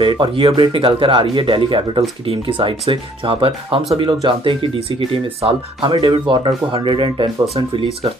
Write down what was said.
और ये अपडेट निकल कर आ रही है दिल्ली कैपिटल्स की टीम की साइड से, जहां पर हम सभी लोग जानते हैं कि डीसी की टीम इस साल हमें डेविड वार्नर को 110% रिलीज करते।